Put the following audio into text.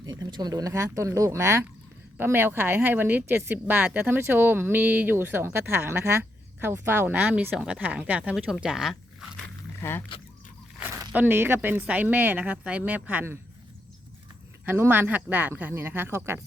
นี่ท่านผู้ชมดูนะคะ ต้นลูกนะ ป้าแมวขายให้วันนี้70 บาทจ้ะท่านผู้ชมมีอยู่สองกระถางนะคะ เข้าเฝ้านะ มีสองกระถางจ้ะท่านผู้ชมจ๋า นะคะ ต้นนี้ก็เป็นไซส์แม่นะคะไซส์แม่พันธุ์ หนุมานหักด่านค่ะนี่นะคะเขากัด